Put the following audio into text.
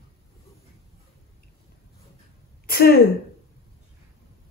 T.